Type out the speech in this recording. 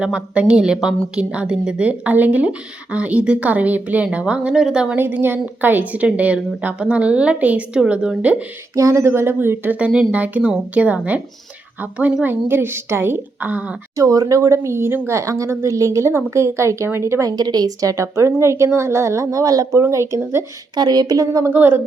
മത്തങ്ങയില്ലേ, pumpkin, അതിന്റെത്, അല്ലെങ്കിൽ ഇത് കറിവേപ്പില ഉണ്ടാവുക. അങ്ങനെ ഒരു തവണ ഇത് ഞാൻ കഴിച്ചിട്ടുണ്ടായിരുന്നു കേട്ടോ. അപ്പോൾ നല്ല ടേസ്റ്റ് ഉള്ളതുകൊണ്ട് ഞാനിതുപോലെ വീട്ടിൽ തന്നെ ഉണ്ടാക്കി നോക്കിയതാണ്. അപ്പോൾ എനിക്ക് ഭയങ്കര ഇഷ്ടമായി. ചോറിന്റെ കൂടെ മീനും അങ്ങനെയൊന്നും ഇല്ലെങ്കിൽ നമുക്ക് കഴിക്കാൻ വേണ്ടിയിട്ട് ഭയങ്കര ടേസ്റ്റാട്ടോ. അപ്പോഴൊന്നും കഴിക്കുന്നത് നല്ലതല്ല, എന്നാൽ വല്ലപ്പോഴും കഴിക്കുന്നത് കറിവേപ്പിലൊന്നും നമുക്ക് വെറുതെ.